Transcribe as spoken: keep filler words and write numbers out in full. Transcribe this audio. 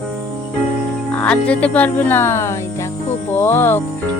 আর যেতে পারবে না। এই দেখো বক।